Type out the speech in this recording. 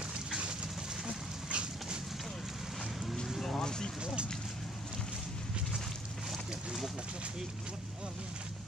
អត់ស៊ីព្រោះ មុខណា។